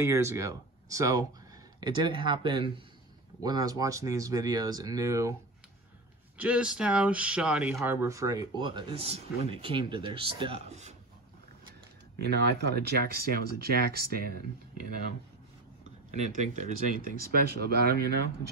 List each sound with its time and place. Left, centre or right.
0.0 s speech: centre
6.3 s speech: centre; by 11.0 s right
12.3 s speech: right
16.1 s speech: right